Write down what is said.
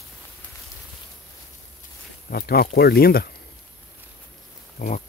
Ela tem uma cor linda. É uma